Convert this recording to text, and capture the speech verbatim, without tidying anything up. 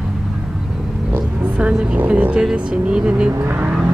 Son, if you're gonna do this, you need a new car.